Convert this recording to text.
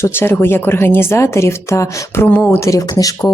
Чергу як організаторів та промоутерів книжкового.